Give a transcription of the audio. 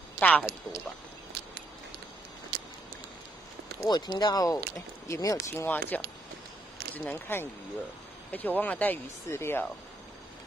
大很多吧。我听到，也没有青蛙叫，只能看鱼了。而且我忘了带鱼饲料。